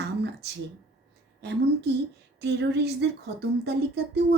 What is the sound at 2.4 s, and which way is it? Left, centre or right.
Speech, right.